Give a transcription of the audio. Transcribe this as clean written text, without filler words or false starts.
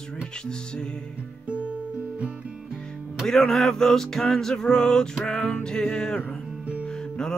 Reach the sea. We don't have those kinds of roads round here, and not